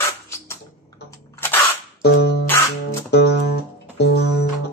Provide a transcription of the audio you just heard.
(no speech)